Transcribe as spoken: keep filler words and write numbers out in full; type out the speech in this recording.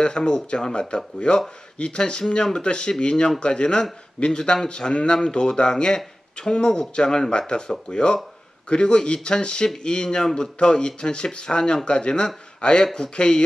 사무국장을 맡았고요. 이천십 년부터 십이 년까지는 민주당 전남도당의 총무국장을 맡았었고요. 그리고 이천십이 년부터 이천십사 년까지는 아예 국회의원